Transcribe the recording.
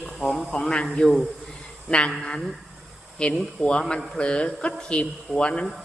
ของของนางอยู่ นางนั้น เห็นผัวมันเผลอก็ถีบผัวนั้น